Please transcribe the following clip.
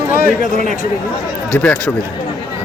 ডিপে ধরেন 100 কেজি। ডিপে 100 কেজি।